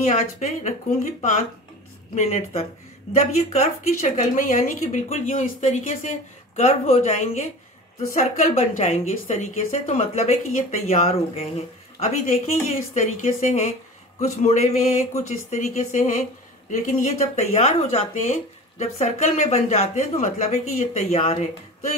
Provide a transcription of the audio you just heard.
आंच पे रखूंगी 5 मिनट तक। जब ये कर्व की शक्ल में, यानी कि बिल्कुल यूं इस तरीके से कर्व हो जाएंगे तो सर्कल बन जाएंगे इस तरीके से, तो मतलब है कि ये तैयार हो गए हैं। अभी देखें ये इस तरीके से हैं, कुछ मुड़े हुए हैं, कुछ इस तरीके से हैं, लेकिन ये जब तैयार हो जाते हैं, जब सर्कल में बन जाते हैं, तो मतलब है कि ये तैयार है। तो।